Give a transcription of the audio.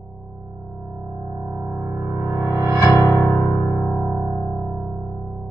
(no speech)